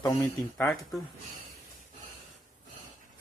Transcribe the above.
Totalmente intacto.